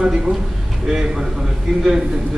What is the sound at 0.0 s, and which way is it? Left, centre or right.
A man's voice, centre.